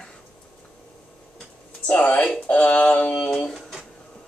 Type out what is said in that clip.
It's alright.